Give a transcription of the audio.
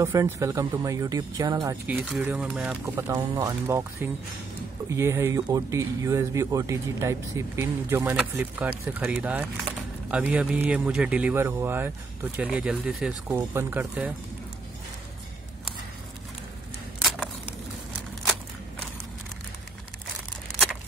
Hello friends, welcome to my YouTube channel. आज की इस वीडियो में मैं आपको बताऊंगा अनबॉक्सिंग। ये है USB OTG type C pin जो मैंने फ्लिपकार्ट से ख़रीदा है। अभी अभी ये मुझे डिलीवर हुआ है, तो चलिए जल्दी से इसको ओपन करते हैं।